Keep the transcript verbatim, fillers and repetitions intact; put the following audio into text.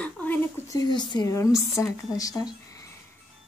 Aynı kutuyu gösteriyorum size arkadaşlar.